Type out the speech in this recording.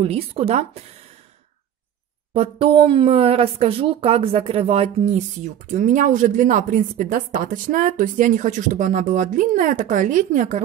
Кулиску, да. Потом расскажу, как закрывать низ юбки. У меня уже длина, в принципе, достаточная. То есть я не хочу, чтобы она была длинная, такая летняя,